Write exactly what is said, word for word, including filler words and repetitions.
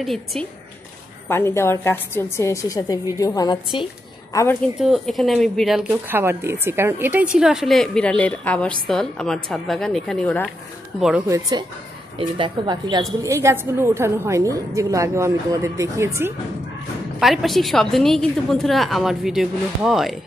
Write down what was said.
দিচ্ছি, পানি দেওয়ার কাজ চলছে, সেই সাথে ভিডিও বানাচ্ছি। আবার কিন্তু এখানে আমি বিড়ালকেও খাবার দিয়েছি, কারণ এটাই ছিল আসলে বিড়ালের আবাসস্থল, আমার ছাদ বাগান, এখানে ওরা বড় হয়েছে। এই যে দেখো বাকি গাছগুলো, এই গাছগুলো ওঠানো হয়নি, যেগুলো আগেও আমি তোমাদের দেখিয়েছি। পারিপার্শ্বিক শব্দ নিয়েই কিন্তু বন্ধুরা আমার ভিডিওগুলো হয়।